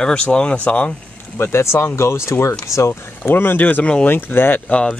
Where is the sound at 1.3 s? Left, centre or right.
Left.